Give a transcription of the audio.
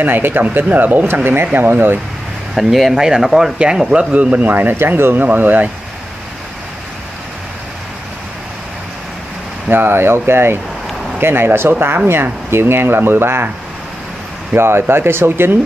Cái này cái tròng kính là 4 cm nha mọi người. Hình như em thấy là nó có tráng một lớp gương bên ngoài nữa, tráng gương đó mọi người ơi. Rồi ok. Cái này là số 8 nha, chiều ngang là 13. Rồi tới cái số 9.